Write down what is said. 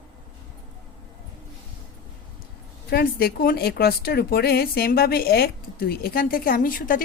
Friends দেখুন, এই ক্রসটার উপরে সেমভাবে 1 2, এখান থেকে আমি সুতাটি।